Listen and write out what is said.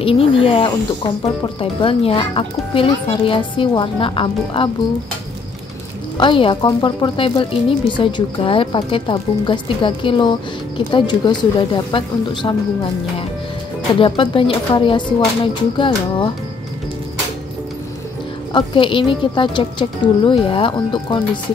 Ini dia untuk kompor portable-nya, aku pilih variasi warna abu-abu. Oh ya, kompor portable ini bisa juga pakai tabung gas 3 kilo. Kita juga sudah dapat untuk sambungannya. Terdapat banyak variasi warna juga loh. Oke, ini kita cek-cek dulu ya untuk kondisi.